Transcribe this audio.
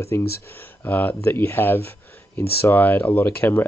Things that you have inside a lot of camera.